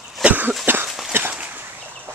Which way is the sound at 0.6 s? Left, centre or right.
Right.